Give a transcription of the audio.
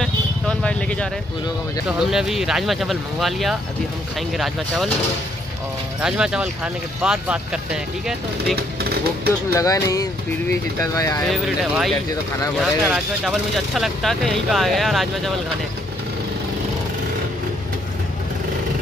तवन भाई लेके जा रहे हैं फूलों का मजा। तो हमने अभी राजमा चावल मंगवा लिया, अभी हम खाएंगे राजमा चावल और राजमा चावल खाने के बाद बात करते हैं, ठीक है। तो देख भूख तो उसमें लगा नहीं, फिर भी सिद्धार्थ भाई आए, फेवरेट है भाई तो खाना पड़ेगा। राजमा चावल मुझे अच्छा लगता है, तो यहीं पे आ गया राजमा चावल खाने।